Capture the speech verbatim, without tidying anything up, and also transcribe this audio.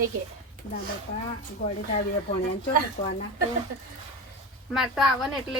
ના બાપા, ગોળી થાય બે ભણ્યા ચો મૂકવાના. મારે તો આવે ને એટલે.